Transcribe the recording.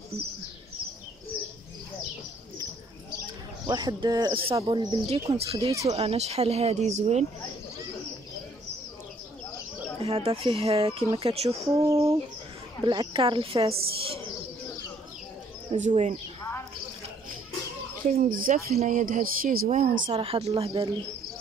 واحد الصابون البلدي كنت خديته أنا شحال هادي زوين، هذا فيه كما كتشوفوا بالعكار الفاسي زوين. كاين بزاف هنايا د هادشي زوين صراحة الله بان لي.